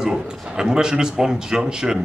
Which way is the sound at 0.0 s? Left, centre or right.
Centre.